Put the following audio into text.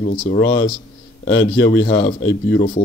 To arrives, and here we have a beautiful